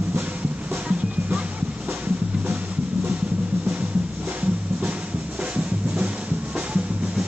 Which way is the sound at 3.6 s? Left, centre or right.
Right.